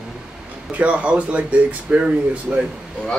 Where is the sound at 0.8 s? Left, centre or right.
Right.